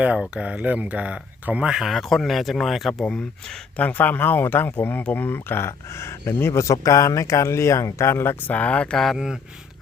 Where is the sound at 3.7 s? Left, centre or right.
Left.